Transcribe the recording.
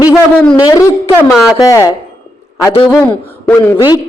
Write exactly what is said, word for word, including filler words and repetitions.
மிகவும் நெருக்கமாக, அதுவும் உன் வீட்டு.